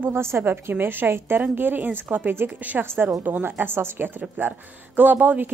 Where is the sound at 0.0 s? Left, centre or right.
Right.